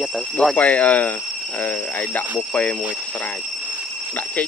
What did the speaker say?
ទៅ Buffet អឺឯងដាក់ buffet មួយស្រេចដាក់ចេក។